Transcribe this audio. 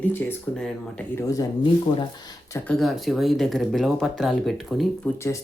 చేసుకున్నాను అనమాట. ఈరోజు అన్నీ కూడా చక్కగా శివయ్య దగ్గర బిలవపత్రాలు పెట్టుకుని పూజ.